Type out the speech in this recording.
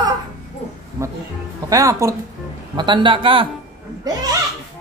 O kaya, matanda ka. Hindi!